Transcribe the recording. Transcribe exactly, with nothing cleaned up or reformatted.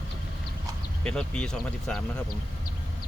เป็นรถปี สองพันสิบสาม นะครับผม